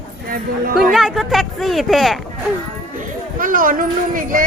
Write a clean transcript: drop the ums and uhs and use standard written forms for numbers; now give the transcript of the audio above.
คุณยายก็แท็กซี่แท้ มาหล่อนุ่มๆอีกแล้ว